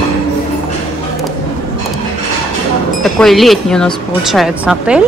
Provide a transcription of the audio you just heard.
Такой летний у нас получается отель.